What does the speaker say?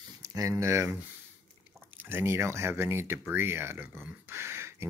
And then you don't have any debris out of them. And